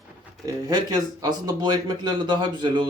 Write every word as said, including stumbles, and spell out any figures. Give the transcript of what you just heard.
E, herkes aslında bu ekmeklerle daha güzel olur.